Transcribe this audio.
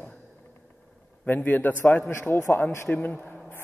Wenn wir in der zweiten Strophe anstimmen,